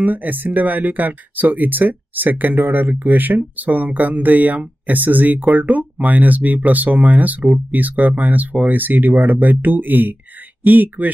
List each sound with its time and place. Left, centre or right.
0.0 s speech: right